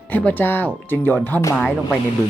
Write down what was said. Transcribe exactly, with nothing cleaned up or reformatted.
เทพเจ้าจึงโยนท่อนไม้ลงไปในบึง